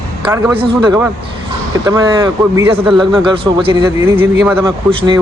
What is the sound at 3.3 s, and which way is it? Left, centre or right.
Speech, centre.